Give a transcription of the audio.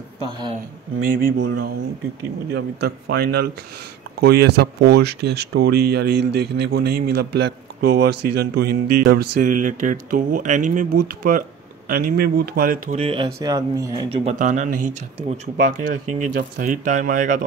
सकता है। मैं भी बोल रहा हूँ क्योंकि मुझे अभी तक फाइनल कोई ऐसा पोस्ट या स्टोरी या रील देखने को नहीं मिला black clover season 2 Hindi dub से रिलेटेड। तो वो एनिमे बूथ वाले थोड़े ऐसे आदमी हैं जो बताना नहीं चाहते, वो छुपा के रखेंगे, जब सही टाइम आएगा तो।